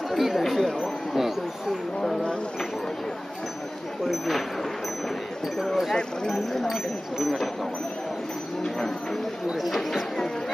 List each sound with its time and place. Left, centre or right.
0.1 s a sound: centre
0.4 s speech: centre
0.7 s a sound: centre
6.2 s speech: centre
6.7 s speech: centre
8.6 s speech: centre